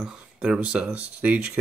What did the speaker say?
There was a stage